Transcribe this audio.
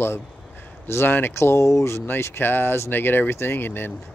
of designer clothes and nice cars, and they get everything, and then